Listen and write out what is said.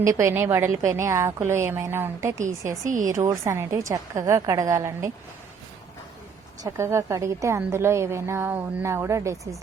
ఎండిపోయినాయి, వడలిపోయినాయి ఆకులు ఏమైనా ఉంటే తీసేసి ఈ రూట్స్ అనేటివి చక్కగా కడగాలండి. చక్కగా కడిగితే అందులో ఏవైనా ఉన్నా కూడా డిసీజ్.